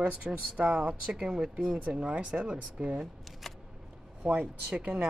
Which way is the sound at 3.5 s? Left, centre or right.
Centre.